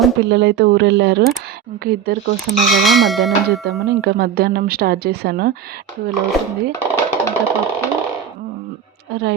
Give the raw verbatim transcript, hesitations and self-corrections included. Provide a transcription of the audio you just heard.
పిల్లలైతే ఊరెళ్ళారు, ఇంకా ఇద్దరి కోసమే కదా మధ్యాహ్నం చేద్దామని ఇంకా మధ్యాహ్నం స్టార్ట్ చేశాను. ట్వెల్వ్ అవుతుంది. ఇంకా పప్పు రైస్.